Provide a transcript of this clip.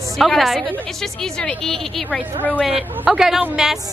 You gotta stick with, it's just easier to eat. You eat right through it. Okay. No mess.